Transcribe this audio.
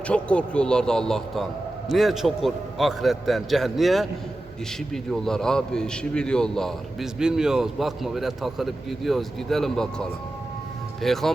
Çok korkuyorlardı Allah'tan. Niye çok ahiretten, cehennem? Niye? İşi biliyorlar abi, işi biliyorlar. Biz bilmiyoruz. Bakma böyle takılıp gidiyoruz. Gidelim bakalım. Peygamber.